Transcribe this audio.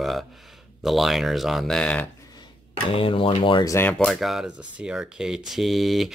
The liners on that. And one more example I got is a CRKT.